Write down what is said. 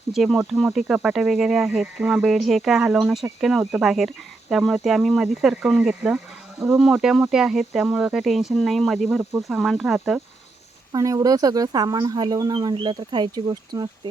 जे मोठे मोठे कपाटं वगैरे आहेत किंवा बेड, हे काय हलवणं शक्य नव्हतं बाहेर, त्यामुळे ते आम्ही मध्ये सरकवून घेतलं. रूम मोठ्या मोठ्या आहेत, त्यामुळं काही टेन्शन नाही, मध्ये भरपूर सामान राहतं. पण एवढं सगळं सामान हलवणं म्हटलं तर खायची गोष्ट नसते.